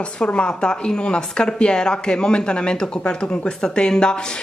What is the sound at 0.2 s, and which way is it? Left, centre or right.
Speech, left.